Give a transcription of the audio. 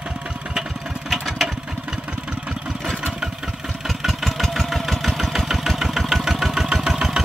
(no speech)